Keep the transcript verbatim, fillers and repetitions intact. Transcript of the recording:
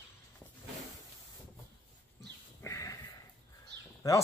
They also